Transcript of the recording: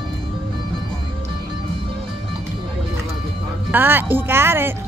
He got it.